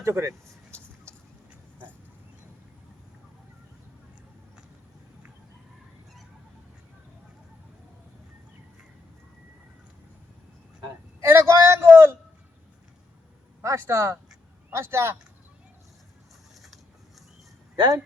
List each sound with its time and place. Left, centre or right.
0.0 s speech: right
11.2 s a sound: right
13.6 s speech: right
17.7 s speech: right